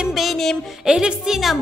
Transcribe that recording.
Benim. Elif Sinem.